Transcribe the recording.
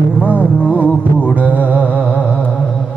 ప్రేమరూపుడా.